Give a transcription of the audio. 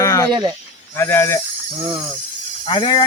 వేయలే. అదే అదే అదే.